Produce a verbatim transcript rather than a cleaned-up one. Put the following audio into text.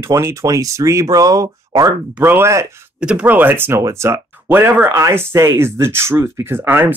twenty twenty-three, bro. Our broette, the broettes know what's up. Whatever I say is the truth because I'm